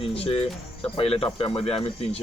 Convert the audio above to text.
300च्या पहिल्या टप्प्यामध्ये आम्ही 300.